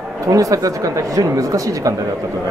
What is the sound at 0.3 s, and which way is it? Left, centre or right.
Speech, right.